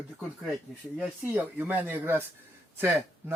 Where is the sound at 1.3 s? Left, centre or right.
Right.